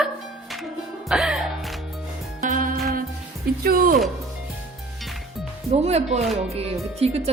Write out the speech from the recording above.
아, 이쪽 너무 예뻐요. 여기 디귿자.